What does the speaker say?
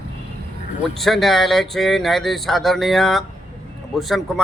उच्च न्यायालयाचे न्यायाधीश आदरणीय भूषण कुमार.